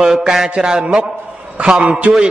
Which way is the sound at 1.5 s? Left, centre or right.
Right.